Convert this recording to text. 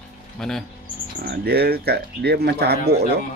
Mana? Ha, dia macam habuk tu.